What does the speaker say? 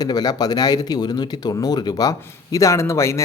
വില 10,190 രൂപ. ഇതാണിന്ന് വൈകുന്നേരം.